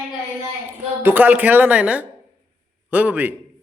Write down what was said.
तू काल खेळला नाही ना? होय बाबी.